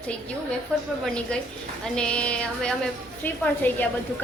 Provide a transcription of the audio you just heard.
થઈ ગયું, વેફર પણ બની ગઈ અને હવે અમે ફ્રી પણ થઈ ગયા બધું.